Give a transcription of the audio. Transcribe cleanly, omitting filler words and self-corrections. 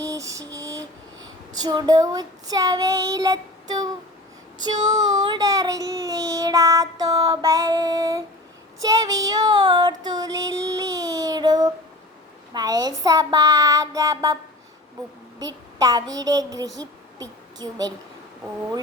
വീശി. ചുടുഉച്ചവെയിലത്തു ചൂടറിഞ്ഞിടാത്തോബൽ ചെവിയോർത്തുനിന്നിടും മത്സമാഗമം മുമ്പിട്ടവിടെ ഗ്രഹിപ്പിക്കുമെൻ.